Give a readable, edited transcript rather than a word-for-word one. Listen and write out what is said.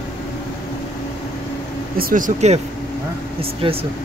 اسبريسو كيف؟ ها؟ اسبريسو.